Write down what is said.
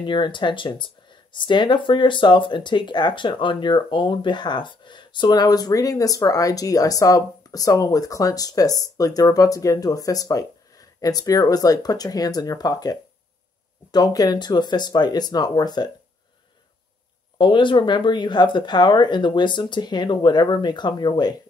Your intentions. Stand up for yourself and take action on your own behalf. So when I was reading this for IG, I saw someone with clenched fists, like they were about to get into a fist fight. And Spirit was like, put your hands in your pocket. Don't get into a fist fight. It's not worth it. Always remember you have the power and the wisdom to handle whatever may come your way.